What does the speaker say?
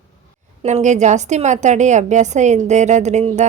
ನನಗೆ ಜಾಸ್ತಿ ಮಾತಾಡಿ ಅಭ್ಯಾಸ ಇಲ್ಲದೆ ಇರೋದ್ರಿಂದ.